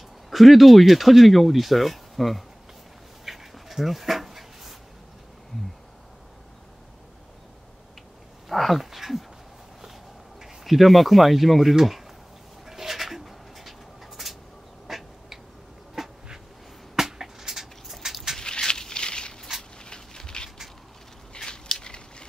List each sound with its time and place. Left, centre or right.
0.3 s speech: centre
3.3 s dog: centre
8.5 s speech: centre
10.6 s speech: centre
12.6 s pigeon: centre
14.9 s duck: centre
15.9 s bee: centre
16.9 s a sound: centre
18.4 s a sound: left